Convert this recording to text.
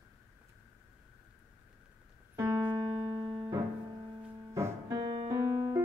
(no speech)